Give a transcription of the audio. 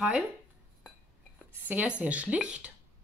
Teil. Sehr, sehr schlicht.